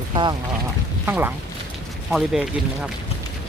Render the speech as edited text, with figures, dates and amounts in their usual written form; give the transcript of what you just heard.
ข้างหลัง Holiday Inn นะครับ